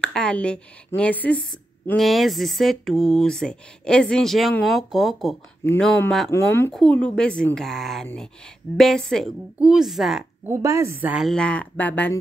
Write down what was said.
Qale ngeziseduze ezinjengogogo noma ngomkhulu bezingane, bese kuza kubazala.